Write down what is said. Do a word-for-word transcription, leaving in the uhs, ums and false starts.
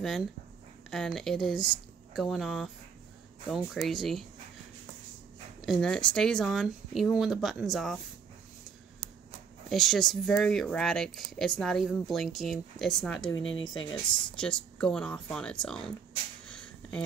And it is going off, going crazy. And then it stays on even when the button's off. It's just very erratic. It's not even blinking. It's not doing anything. It's just going off on its own.